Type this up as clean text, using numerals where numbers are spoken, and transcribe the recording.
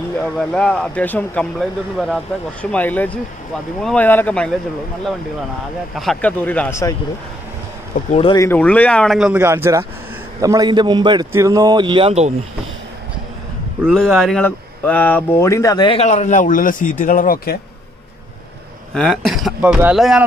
വില അത്യാവശ്യം കംപ്ലൈന്റ് ഒന്നും വരാത്ത, കുറച്ച് മൈലേജ് 13-14 മൈലേജ് ഉള്ളൂ. നല്ല വണ്ടികളാണ്. ആകെ കാക്ക തൂറി നാശമായിക്കിടും. അപ്പോൾ കൂടുതൽ ഇതിന്റെ ഉള്ളിൽ ആണെങ്കിൽ ഒന്ന് കാണിച്ചു തരാം. നമ്മളിതിന്റെ മുമ്പ് എടുത്തിരുന്നോ ഇല്ലയെന്ന് തോന്നുന്നു. ഉള്ളു കാര്യങ്ങൾ ബോഡീന്റെ അതേ കളറല്ല ഉള്ളിലെ സീറ്റ് കളറൊക്കെ. അപ്പോൾ വില ഞാൻ